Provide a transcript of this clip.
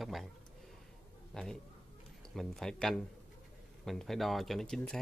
Các bạn. Đấy, mình phải canh, mình phải đo cho nó chính xác.